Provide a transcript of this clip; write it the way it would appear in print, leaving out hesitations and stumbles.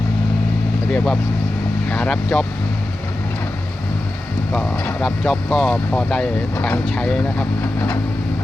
เรียกว่า หารับจ็อบ ก็รับจ็อบก็พอได้ตังค์ใช้นะครับ